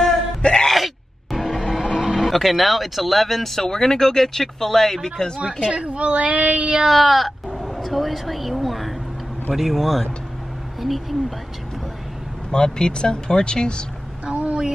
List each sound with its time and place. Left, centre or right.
0.4 s a sound: left
0.7 s music: centre
2.0 s speech: centre
5.6 s speech: right
6.9 s speech: centre
12.4 s speech: centre
14.2 s a sound: right